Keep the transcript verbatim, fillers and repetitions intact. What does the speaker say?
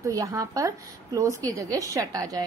तो यहाँ पर क्लोज की जगह शट आ जाएगा।